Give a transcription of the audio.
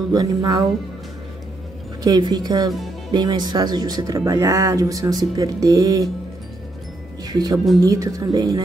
Do animal, porque aí fica bem mais fácil de você trabalhar, de você não se perder, e fica bonito também, né?